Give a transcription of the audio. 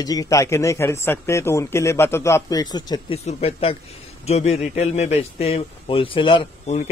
की टाके नहीं खरीद सकते, तो उनके लिए बता तो आपको 136 रुपए तक जो भी रिटेल में बेचते हैं होलसेलर, उनके।